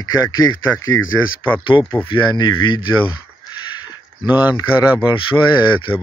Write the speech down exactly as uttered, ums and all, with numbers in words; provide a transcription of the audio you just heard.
Никаких таких здесь потопов я не видел. Но Анкара большая это.